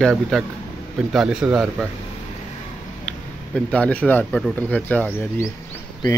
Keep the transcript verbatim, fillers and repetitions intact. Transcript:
अभी तक पैंतालीस हज़ार रुपये, पैंतालीस हज़ार रुपये टोटल खर्चा आ गया जी ये।